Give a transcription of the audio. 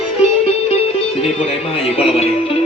สิมีผู้ใดมาอีกบ่ละบัดนี้